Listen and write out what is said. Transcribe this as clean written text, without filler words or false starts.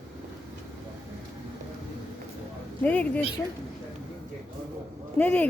Nereye gidiyorsun? Nereye?